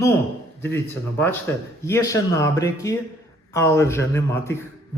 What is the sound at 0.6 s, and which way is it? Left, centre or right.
Speech, centre.